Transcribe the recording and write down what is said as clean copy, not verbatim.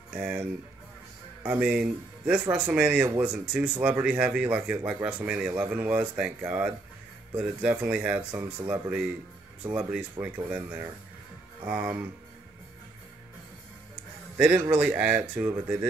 And I mean, this WrestleMania wasn't too celebrity heavy like WrestleMania 11 was, thank God. But it definitely had some celebrity sprinkled in there. They didn't really add to it, but they did.